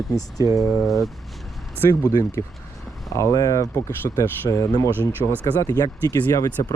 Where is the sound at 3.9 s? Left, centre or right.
Left.